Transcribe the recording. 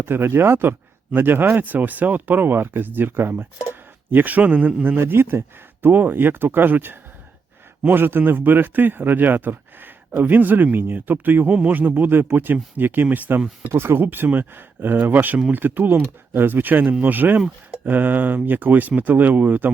Радіатор надягається ось ця от пароварка з дірками. Якщо не надіти, то, як то кажуть, можете не вберегти радіатор. Він з алюмінію, тобто його можна буде потім якимись там плоскогубцями, вашим мультитулом, звичайним ножем, якоюсь металевою там.